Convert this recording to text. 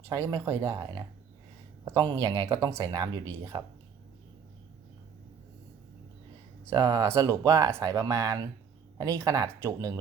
ใช้ไม่ค่อยได้นะ ก็ต้องยังไงก็ต้องใส่น้ำอยู่ดีครับ สรุปว่าใส่ประมาณ อันนี้ขนาดจุ1